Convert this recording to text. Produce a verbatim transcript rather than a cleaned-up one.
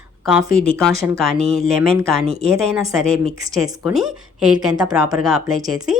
Coffee decoction కానీ, lemon కానీ ఏదైనా సరే మిక్స్ చేసుకుని హెయిర్కి అంతా ప్రాపర్గా అప్లై చేసి.